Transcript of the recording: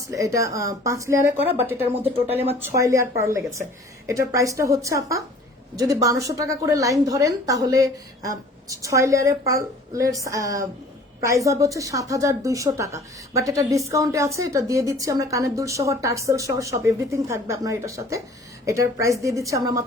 এটা 5 লেয়ারে করা, বাট এটার মধ্যে টোটালি আমার 6 লেয়ার পার্ল লেগেছে। এটার প্রাইসটা হচ্ছে আপা, যদি 1200 টাকা করে লাইন ধরেন তাহলে 6 লেয়ারের পার্লের প্রাইস হবে হচ্ছে 7200 টাকা। বাট এটা ডিসকাউন্টে আছে, এটা দিয়ে দিচ্ছি আমরা কানের দুল সহ, টার্সেল সহ, সব এভরিথিং থাকবে আপনার এটার সাথে। এটার প্রাইস দিয়ে দিচ্ছি আমরা মাত্র।